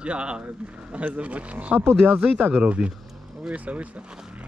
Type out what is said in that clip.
Widziałem, ale zobaczysz. A podjazdy i tak robi. Łyse, łyse.